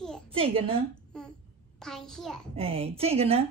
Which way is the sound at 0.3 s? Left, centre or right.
Centre.